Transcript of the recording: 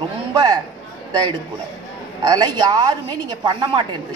ரொம்ப இதாக எடுக்கக்கூடாது. அதெல்லாம் யாருமே நீங்கள் பண்ண மாட்டேன்றீங்க.